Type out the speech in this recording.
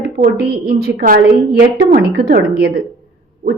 போட்டி இன்று காலை 8 மணிக்கு தொடங்கியது.